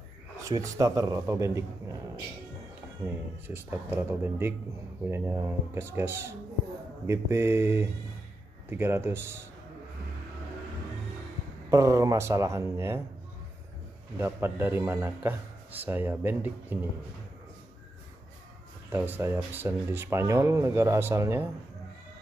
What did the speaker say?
Switch starter atau bendik. Nah, ini switch starter atau bendik punyanya gas-gas GP 300. Permasalahannya, dapat dari manakah saya bendik ini? Atau saya pesan di Spanyol, negara asalnya.